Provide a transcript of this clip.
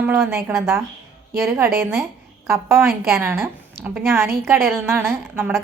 നമ്മൾ വന്നേക്കണതാ ഈ ഒരു കടയിൽ നിന്ന് കപ്പ വാങ്ങിക്കാനാണ്. അപ്പം ഞാൻ ഈ കടയിൽ നിന്നാണ് നമ്മുടെ.